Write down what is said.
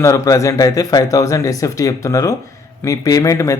Present అయితే 5000 SFT చెప్తున్నారు. మీ payment.